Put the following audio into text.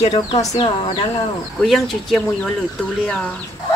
Chia đâu có xíu đã lâu, cô dân chỉ chia một yếu lử tu liao.